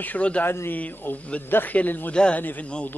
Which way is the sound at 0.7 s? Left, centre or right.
Left.